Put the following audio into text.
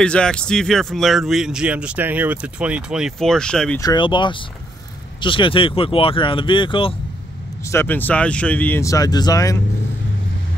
Hey Zach, Steve here from Laird Wheaton GM. Just standing here with the 2024 Chevy Trail Boss. Just gonna take a quick walk around the vehicle, step inside, show you the inside design.